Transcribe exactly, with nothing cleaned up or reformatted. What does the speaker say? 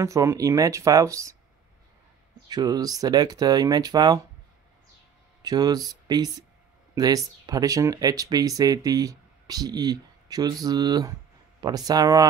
From image files, choose select image file, choose B this partition H B C D P E, choose Batocera.